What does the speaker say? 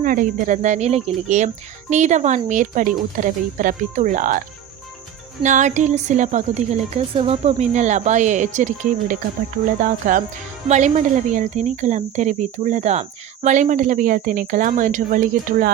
மரணடைந்திருந்த நிலையிலேயே நீதவான் மேற்படி உத்தரவை பிறப்பித்துள்ளார். நாட்டில் சில பகுதிகளுக்கு சிவப்பு மின்னல் அபாய எச்சரிக்கை விடுக்கப்பட்டுள்ளதாக வளிமண்டலவியல் திணைக்களம் தெரிவித்துள்ளது. வளிமண்டலவியல் திணைக்களம் இன்று வெளியிட்டுள்ள